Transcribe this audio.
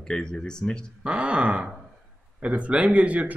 Geyser, siehst du nicht? Ah. At the Flame Geyser.